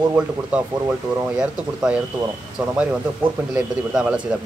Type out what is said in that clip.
4 volt கொடுத்தா 4 volt வரும், earth கொடுத்தா எர்த்து வரும். ஸோ அந்த மாதிரி வந்து 4 பின் ரிலே என்பது இப்படி தான் வேலை செய்யுது.